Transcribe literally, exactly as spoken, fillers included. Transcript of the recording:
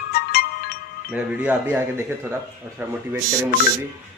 मेरा वीडियो आप भी आके देखें थोड़ा और थोड़ा मोटिवेट करें मुझे भी।